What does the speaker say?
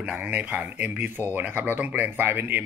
หนังในผ่าน MP4 นะครับ เราต้องแปลงไฟล์เป็น